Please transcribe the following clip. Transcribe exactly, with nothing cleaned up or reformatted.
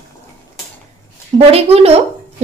বড়িগুলো।